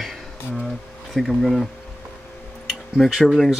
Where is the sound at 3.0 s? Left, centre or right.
Centre.